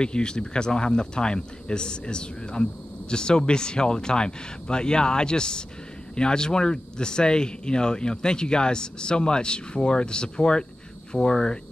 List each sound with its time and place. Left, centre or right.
0.0 s speech: left